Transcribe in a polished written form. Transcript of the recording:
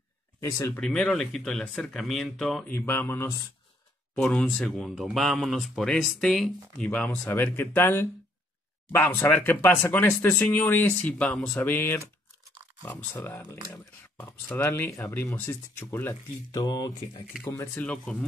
Es el primero, le quito el acercamiento y vámonos por un segundo. Vámonos por este y vamos a ver qué tal. Vamos a ver qué pasa con este, señores. Y vamos a ver. Vamos a darle, a ver. Vamos a darle. Abrimos este chocolatito que hay que comérselo con